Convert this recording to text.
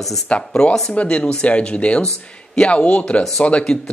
Está próxima de anunciar dividendos e a outra só daqui